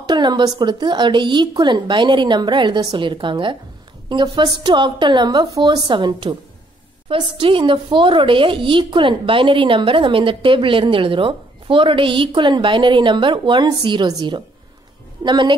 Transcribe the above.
Octal numbers கொடுத்து அதோட equivalent binary நம்பரை எழுத சொல்லியிருக்காங்க. இங்க first octal number 472. First இந்த 4 உடைய ஈக்குவலன்ட் பைனரி நம்பரை நம்ம இந்த டேபிள்ல இருந்து எழுதுறோம். 4 உடைய equivalent binary number 100. நம்ம.